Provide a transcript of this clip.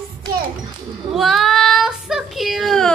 Wow, so cute.